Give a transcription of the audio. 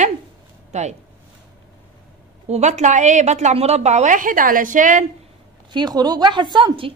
طيب وبطلع إيه؟ بطلع مربع واحد علشان في خروج 1 سنتي.